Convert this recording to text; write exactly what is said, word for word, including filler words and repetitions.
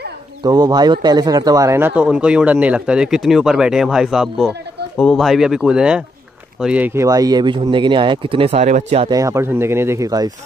तो वो भाई बहुत पहले से करते हुए आ रहे हैं ना, तो उनको यूँ डर नहीं लगता। देखिए कितनी ऊपर बैठे हैं भाई साहब वो, और वो भाई भी अभी कूदे हैं। और ये देखिए भाई ये भी झूलने के लिए आए हैं, कितने सारे बच्चे आते हैं यहाँ पर झूलने के लिए। देखिए गाइस।